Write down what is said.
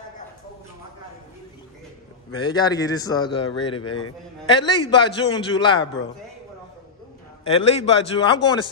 Man, you got to get this song ready, man. At least by June, July, bro. At least by June. I'm going to.